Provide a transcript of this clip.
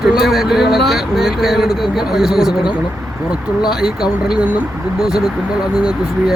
പിന്നെ ഉള്ളിലുള്ള ഉള്ളിൽ കയറി എടുക്കുമ്പോൾ പൈസ കൊടുക്കണം. പുറത്തുള്ള ഈ കൗണ്ടറിൽ നിന്നും കുബൂസ് എടുക്കുമ്പോൾ അത് നിങ്ങൾക്ക് ഫ്രീ.